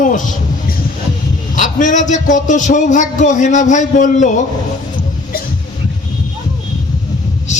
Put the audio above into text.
আপনারা যে কত সৌভাগ্য, হেনা ভাই বলল।